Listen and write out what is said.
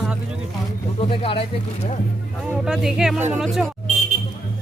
2টো থেকে 2:30 খুলবে। হ্যাঁ, ওটা দেখে আমার মনে হচ্ছে।